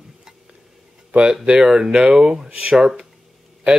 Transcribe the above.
But there are no sharp